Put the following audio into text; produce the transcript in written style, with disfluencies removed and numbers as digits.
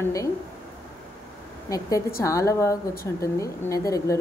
అండి. నెక్ అయితే చాలా బాగా కూర్చుంటుంది. నేనైతే రెగ్యులర్.